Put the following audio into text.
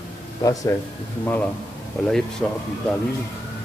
Tá certo, vou filmar lá. Olha aí, pessoal, como tá lindo.